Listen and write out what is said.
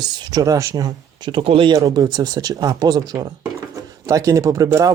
З вчорашнього. Чи то коли я робив це все, чи. А, позавчора. Так і не поприбирав.